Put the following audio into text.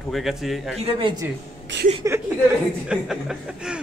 ঢুকে গেছি। খিদে পেয়েছে, খিদে পেয়েছে।